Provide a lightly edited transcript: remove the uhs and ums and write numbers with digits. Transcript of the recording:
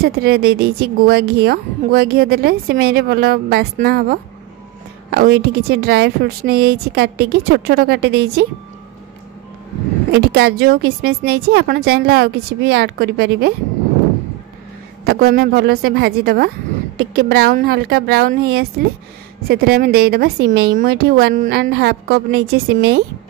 ସେଥିରେ ଦେଇଦେଇଛି ଗୁଆ ଘିଅ। ଗୁଆ ଘିଅ ଦେଲେ ସିମେଇରେ ଭଲ ବାସ୍ନା ହେବ। ଆଉ ଏଇଠି କିଛି ଡ୍ରାଏ ଫ୍ରୁଟ୍ସ ନେଇଯାଇଛି, କାଟିକି ଛୋଟ ଛୋଟ କାଟି ଦେଇଛି। ଏଇଠି କାଜୁ ଆଉ କିସମିସ୍ ନେଇଛି, ଆପଣ ଚାହିଁଲେ ଆଉ କିଛି ବି ଆଡ଼୍ କରିପାରିବେ। ତାକୁ ଆମେ ଭଲସେ ଭାଜିଦେବା। ଟିକେ ବ୍ରାଉନ୍, ହାଲକା ବ୍ରାଉନ୍ ହେଇ ଆସିଲେ ସେଥିରେ ଆମେ ଦେଇଦେବା ସିମେଇ। ମୁଁ ଏଠି 1.5 କପ୍ ନେଇଛି ସିମେଇ।